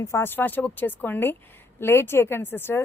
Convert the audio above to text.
Fast fast book చేసుకోండి, late చేయకండి sister.